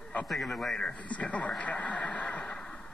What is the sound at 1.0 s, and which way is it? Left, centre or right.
A man's voice, left.